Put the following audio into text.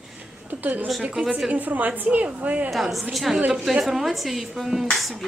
Тому що Тобто завдяки цій інформації ви Так, звичайно, зрозуміли, тобто інформація і впевненість в собі.